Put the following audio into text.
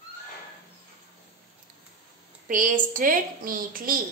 Paste it neatly.